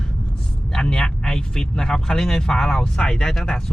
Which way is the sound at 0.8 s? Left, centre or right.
Centre.